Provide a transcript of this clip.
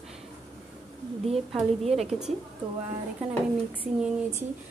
দিয়ে ফালি দিয়ে রেখেছি। তো আর এখানে আমি মিক্সি নিয়ে নিয়েছি।